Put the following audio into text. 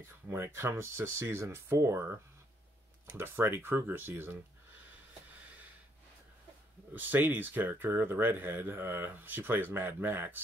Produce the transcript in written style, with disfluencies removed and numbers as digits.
When it comes to season 4, the Freddy Krueger season, Sadie's character, the redhead, she plays Mad Max.